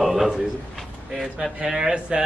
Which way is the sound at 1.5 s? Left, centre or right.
Centre.